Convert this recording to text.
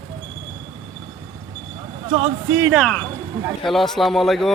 John Cena. Hello, আসসালামু আলাইকুম।